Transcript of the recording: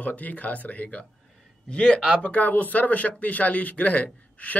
बहुत ही खास रहेगा। ये आपका वो सर्वशक्तिशाली ग्रह।